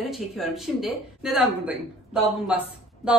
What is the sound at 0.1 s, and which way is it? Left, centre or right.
Speech, centre.